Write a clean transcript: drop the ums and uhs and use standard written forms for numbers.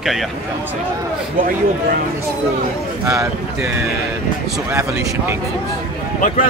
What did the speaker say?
Okay, yeah. What are your grounds for the sort of evolution being false? My grounds.